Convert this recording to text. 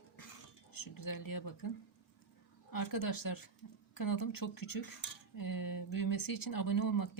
Şu güzelliğe bakın. Arkadaşlar, kanalım çok küçük. Büyümesi için abone olmak.